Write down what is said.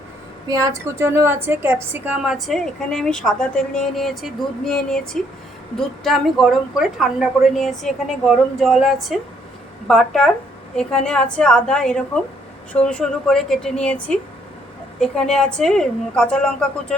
পেঁয়াজ কুচনো আছে, ক্যাপসিকাম আছে। এখানে আমি সাদা তেল নিয়ে নিয়েছি, দুধ নিয়ে নিয়েছি। দুধটা আমি গরম করে ঠান্ডা করে নিয়েছি। এখানে গরম জল আছে, বাটার, এখানে আছে আদা এরকম সরু সরু করে কেটে নিয়েছি। এখানে আছে কাঁচা লঙ্কা কুচো।